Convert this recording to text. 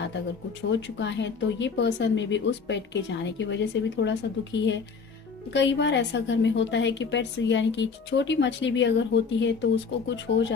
अगर कुछ हो चुका है तो ये पर्सन में भी उस पेट के जाने की वजह से भी थोड़ा सा दुखी है। कई बार ऐसा घर में होता है कि पेट्स यानी कि छोटी मछली भी अगर होती है तो उसको कुछ हो जाता।